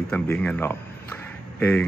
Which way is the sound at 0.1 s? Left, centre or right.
Centre.